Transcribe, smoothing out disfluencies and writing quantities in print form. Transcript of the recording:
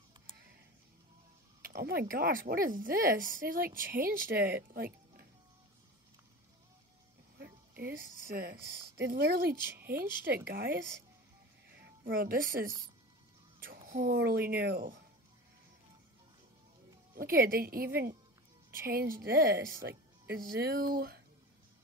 Oh my gosh, what is this? They like changed it. Like, what is this? They literally changed it, guys. Bro, this is totally new. Look at it, they even changed this. Like, a zoo.